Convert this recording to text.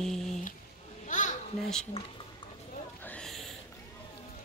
National.